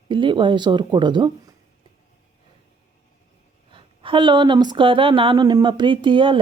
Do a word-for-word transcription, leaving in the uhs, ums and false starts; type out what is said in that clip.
ಇಲ್ಲಿ voice over ಕೊಡೋದು. Hello, ನಮಸ್ಕಾರ, ನಾನು ನಿಮ್ಮ ಪ್ರೀತಿಯ.